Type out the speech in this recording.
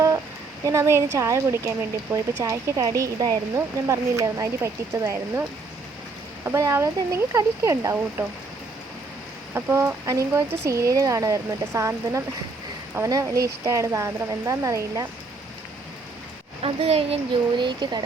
ഞാനത് കഴിഞ്ഞ് ചായ കുടിക്കാൻ വേണ്ടി പോയി. അപ്പോൾ ചായക്ക് കടി ഇതായിരുന്നു, ഞാൻ പറഞ്ഞില്ലായിരുന്നു അരി പറ്റിച്ചതായിരുന്നു. അപ്പോൾ രാവിലത്തെ എന്തെങ്കിലും കടിയൊക്കെ ഉണ്ടാവും കേട്ടോ. അപ്പോൾ അനിയൻ കുറച്ച് സീരിയൽ കാണുമായിരുന്നു കേട്ടോ, സാന്ത്വനം. അവന് വലിയ ഇഷ്ടമാണ് സാന്ത്വനം, എന്താണെന്നറിയില്ല. അത് കഴിഞ്ഞ് ജോലിക്ക്.